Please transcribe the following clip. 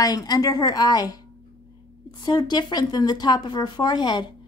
Lying under her eye. It's so different than the top of her forehead.